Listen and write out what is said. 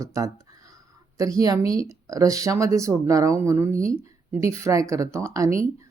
तर ही आम्ही रश्श्यामध्ये सोडणार आहोत, म्हणून ही डीप फ्राय करतो आणि.